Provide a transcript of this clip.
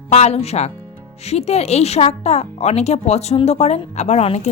পালং শাক, শীতের এই শাকটা অনেকে পছন্দ করেন, আবার অনেকে।